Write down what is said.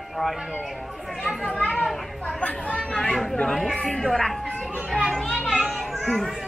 Ay, no. ¿Lloramos? Sin llorar.